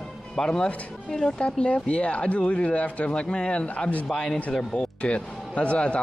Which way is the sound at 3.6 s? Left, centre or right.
Left.